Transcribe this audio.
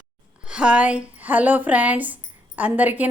Hi hello friends, అందరికీ.